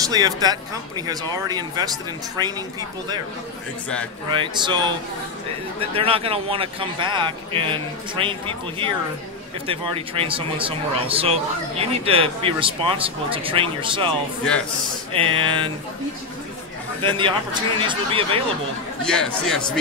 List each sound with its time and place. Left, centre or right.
0.0 s a man's voice: centre
4.3 s a man's voice: centre
5.9 s a man's voice: centre
15.1 s a man's voice: centre
17.0 s a man's voice: centre
19.0 s a man's voice: centre